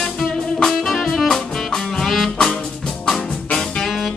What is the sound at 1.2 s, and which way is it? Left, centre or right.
Music, centre.